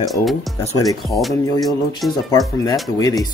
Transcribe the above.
That's why they call them yo-yo loaches. Apart from that, the way they